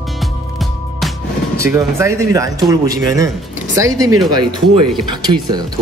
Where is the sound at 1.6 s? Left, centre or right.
Centre.